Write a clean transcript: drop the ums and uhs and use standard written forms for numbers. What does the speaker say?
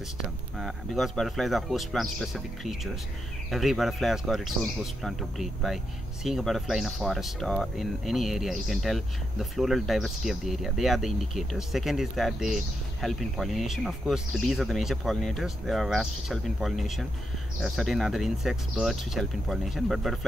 System. Because butterflies are host plant specific creatures, every butterfly has got its own host plant to breed. By seeing a butterfly in a forest or in any area, you can tell the floral diversity of the area. They are the indicators. Second is that they help in pollination. Of course, the bees are the major pollinators. There are wasps which help in pollination, certain other insects, birds which help in pollination, but butterflies